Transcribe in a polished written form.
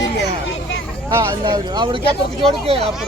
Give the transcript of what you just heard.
ആ, എല്ലാവരും അവിടേക്ക് അപ്പുറത്തേക്ക് കൊടുക്കേ.